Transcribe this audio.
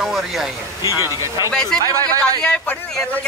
और ये आई हैं। ठीक है, ठीक है। वैसे भी मुझे गालियाँ पड़ती है तो।